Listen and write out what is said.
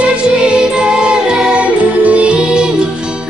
Gideremu.